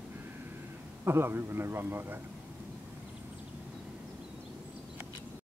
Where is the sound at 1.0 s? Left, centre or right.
Right.